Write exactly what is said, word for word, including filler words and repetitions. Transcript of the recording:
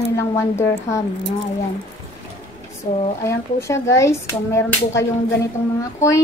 Nilang one dirham, no? Ayan. So, ayan po siya guys. Kung meron po kayong ganitong mga coin,